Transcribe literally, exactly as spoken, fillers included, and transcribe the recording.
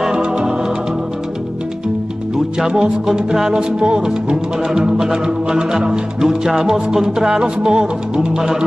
Luchamos contra los moros, rumba la rumba la rumba la. Luchamos contra los moros, rumba la.